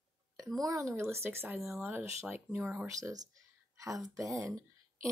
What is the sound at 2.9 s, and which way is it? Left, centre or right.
Speech, right.